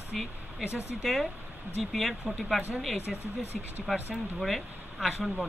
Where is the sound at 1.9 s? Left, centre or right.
Centre.